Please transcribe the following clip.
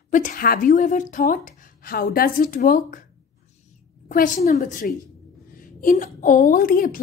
But have you ever thought, how does it work? Question number 3. In all the